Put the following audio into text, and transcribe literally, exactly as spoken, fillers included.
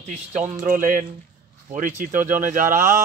Satishchandra lane পরিচিত জনে যারা।